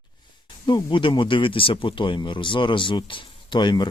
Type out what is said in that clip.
Ну, будемо дивитися по таймеру. Зараз от таймер.